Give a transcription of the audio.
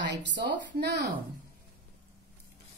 Types of noun.